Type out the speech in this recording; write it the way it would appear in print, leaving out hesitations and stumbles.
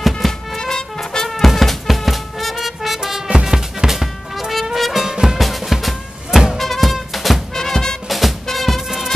(no speech)